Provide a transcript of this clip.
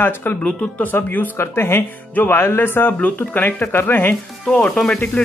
आजकल ब्लूटूथ तो सब यूज करते हैं, जो wireless Bluetooth connect कर रहे हैं तो ऑटोमेटिकली।